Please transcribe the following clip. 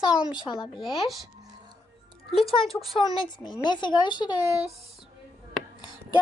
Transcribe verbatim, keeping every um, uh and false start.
Olmuş olabilir. Lütfen çok sorun etmeyin. Neyse, görüşürüz.